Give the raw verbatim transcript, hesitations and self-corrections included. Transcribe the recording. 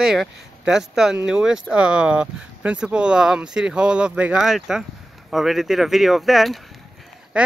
There, that's the newest uh, principal um, city hall of Vega Alta. Already did a video of that.